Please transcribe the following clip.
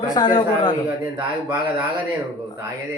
సాదేవ ఇక నేను తాగి బాగా తాగా, నేను తాగేది.